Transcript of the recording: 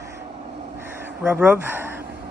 Rub, rub.